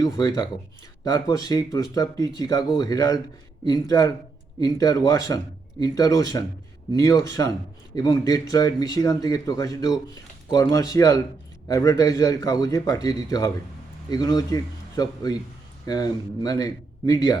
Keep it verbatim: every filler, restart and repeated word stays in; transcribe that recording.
হয়ে থাকো। তারপর সেই প্রস্তাবটি Chicago Herald, inter ইন্টারওয়াশন ইন্টারওশন, new York সান এবং ডেট্রয়েট মিশিগান থেকে প্রকাশিত কমার্শিয়াল অ্যাডভার্টাইজার কাগজে পাঠিয়ে দিতে হবে। এগুলো হচ্ছে সব ওই মানে মিডিয়া।